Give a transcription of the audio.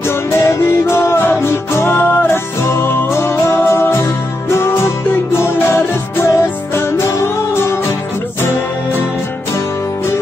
Yo le digo a mi corazón, no tengo la respuesta, no. Solo sé.